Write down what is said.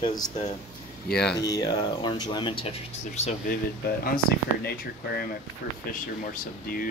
Chose the orange lemon tetras because they're so vivid. But honestly, for a nature aquarium, I prefer fish that are more subdued.